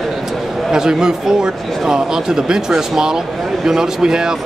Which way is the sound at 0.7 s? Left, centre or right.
Centre.